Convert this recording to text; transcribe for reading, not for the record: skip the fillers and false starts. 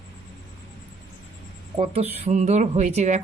কত সুন্দর হয়েছে দেখো।